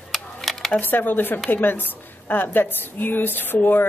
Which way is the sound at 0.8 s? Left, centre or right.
Left.